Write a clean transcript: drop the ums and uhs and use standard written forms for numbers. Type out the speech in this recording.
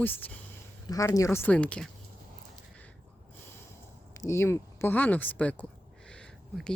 Гарні рослинки. Їм погано в спеку.